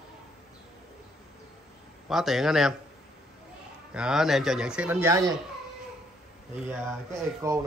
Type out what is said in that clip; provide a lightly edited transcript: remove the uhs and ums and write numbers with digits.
Quá tiện anh em. Đó, anh em cho nhận xét đánh giá nha. Thì cái Eco.